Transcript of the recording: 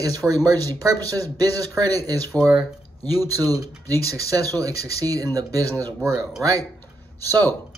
Is for emergency purposes. Business credit is for you to be successful and succeed in the business world, right? So